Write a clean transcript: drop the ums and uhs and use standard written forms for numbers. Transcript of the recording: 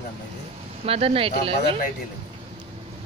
ఇది మదర్ నైటీలు. మదర్ నైటీలు.